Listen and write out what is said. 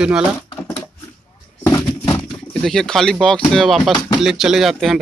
वाला। ये देखिए खाली बॉक्स है, वापस ले चले जाते हैं।